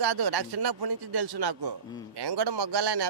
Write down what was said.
కాదు, నాకు చిన్నప్పటి నుంచి తెలుసు నాకు. మేము కూడా మొగ్గాలని.